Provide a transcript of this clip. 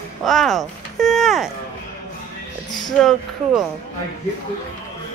Wow, look at that. It's so cool.